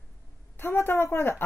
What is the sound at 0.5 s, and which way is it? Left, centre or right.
Speech, left.